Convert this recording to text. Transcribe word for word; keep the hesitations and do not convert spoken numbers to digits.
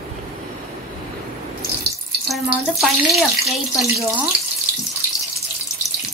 இப்போ நம்ம வந்து பன்னீரை ஃப்ரை பண்ணுறோம்.